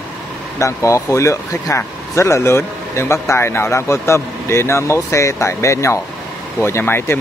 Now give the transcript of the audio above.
Đang có khối lượng khách hàng rất là lớn, nên bác tài nào đang quan tâm đến mẫu xe tải ben nhỏ của nhà máy.